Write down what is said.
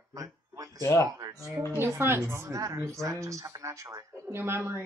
But with the Yeah. stroller, do you New friends. New That, or does that just friends. happen naturally? New memories.